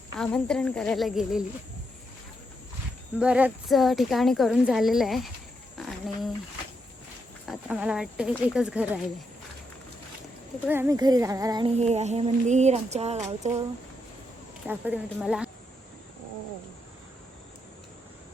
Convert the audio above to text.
आमंत्रण करायला गेलेली. बऱ्याच ठिकाणी करून झालेलं आहे आणि आता मला वाटतं एकच घर राहिलं आहे, तिकडे आम्ही घरी जाणार. आणि हे आहे मंदिर आमच्या गावचं, दाखवते मी तुम्हाला.